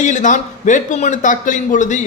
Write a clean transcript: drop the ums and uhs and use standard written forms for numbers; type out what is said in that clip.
தான் வேட்புமனு தாக்கலின் பொழுது.